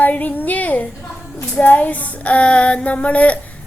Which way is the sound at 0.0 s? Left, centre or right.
Left.